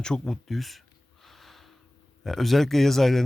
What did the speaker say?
Çok mutluyuz. Yani özellikle yaz aylarında.